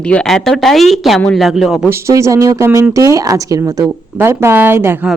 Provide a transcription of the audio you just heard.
এতটাই। কেমন লাগলো অবশ্যই জানিও কমেন্টে। আজকের মতো বাই বাই, দেখা।